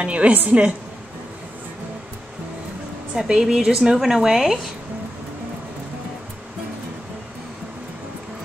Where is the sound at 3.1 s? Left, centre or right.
Centre.